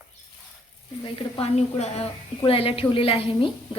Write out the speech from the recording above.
बघा, इकडं पाणी उकळायला ठेवलेलं आहे मी.